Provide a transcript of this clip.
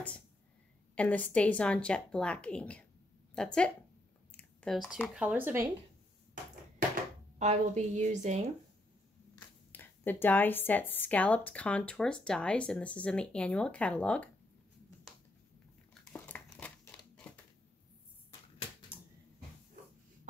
And the StazOn Jet Black ink. That's it. Those two colors of ink. I will be using the die set Scalloped Contours dies, and this is in the annual catalog.